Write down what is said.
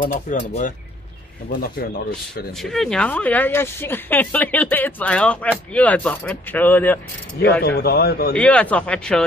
我拿回来，那不拿回来拿着吃的。其实娘也心累累，咋样还比我咋还吃的？一个做不到，一个做还吃。